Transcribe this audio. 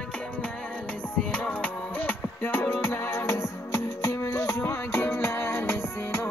Kimlerlesin o? Yavrum neredesin? Kim bilir şu an kimlerlesin o?